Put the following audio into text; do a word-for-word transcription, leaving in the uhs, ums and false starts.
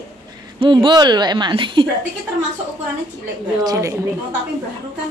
Mumbul wae makne. Berarti ki termasuk ukurannya cilik, Mbak. Cilik. Oh, tapi baru kan.